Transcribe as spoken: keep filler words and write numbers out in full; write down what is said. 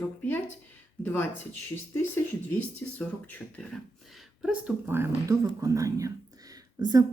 п'ять, двадцять шість тисяч двісті сорок чотири. Приступаємо до виконання.